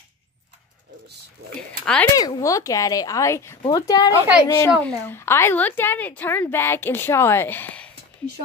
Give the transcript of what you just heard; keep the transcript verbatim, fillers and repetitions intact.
It was I didn't look at it. I looked at it. and then Okay, show now. I looked at it, turned back, and saw it. You